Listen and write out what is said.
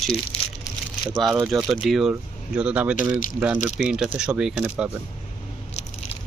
তারপর আরও যত ডিওর, যত দামি দামি ব্র্যান্ডের প্রিন্ট আছে সবই এখানে পাবেন।